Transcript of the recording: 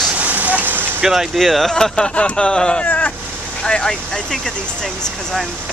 Good idea. I think of these things because I'm